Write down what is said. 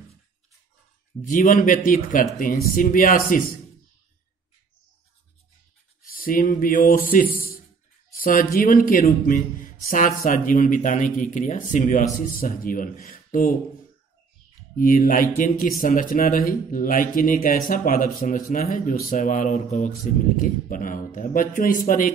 जीवन व्यतीत करते हैं। सिम्बियोसिस, सिम्बियोसिस सहजीवन के रूप में साथ साथ जीवन बिताने की क्रिया सिम्बियोसिस सहजीवन। तो ये लाइकेन की संरचना रही। लाइकेन एक ऐसा पादप संरचना है जो शैवाल और कवक से मिलकर बना होता है। बच्चों इस पर एक